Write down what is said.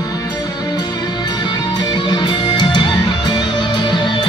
(no speech)